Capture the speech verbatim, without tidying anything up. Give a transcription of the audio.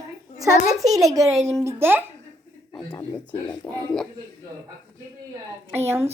Tabletiyle görelim bir de. Ay, tabletiyle görelim. Ay, yanlış.